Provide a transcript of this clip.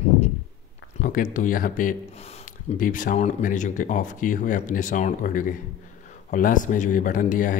Okay, तो यहाँ पे बीप साउंड मैंने जो कि ऑफ़ किए हुए अपने साउंड ऑडियो के। और लास्ट में जो ये बटन दिया है।